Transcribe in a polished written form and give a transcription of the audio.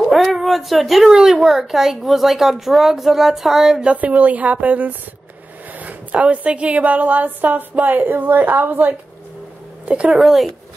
Alright everyone, so it didn't really work. I was like on drugs on that time. Nothing really happens. I was thinking about a lot of stuff, but it was like, I was like, I couldn't really.